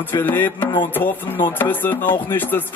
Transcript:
Und wir leben und hoffen und wissen auch nichts ist.